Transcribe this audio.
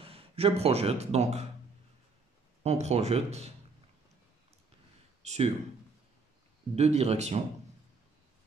Je projette, donc on projette sur deux directions.